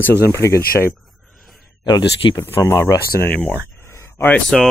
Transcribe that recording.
It was in pretty good shape. It'll just keep it from rusting anymore. All right, so